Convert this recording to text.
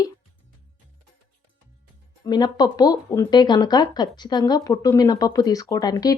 మినప్పప్పు ఉంటే కనుక ఖచ్చితంగా పొట్టు మినపప్పు తీసుకోవడానికి.